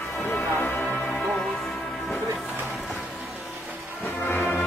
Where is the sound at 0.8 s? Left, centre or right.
Centre.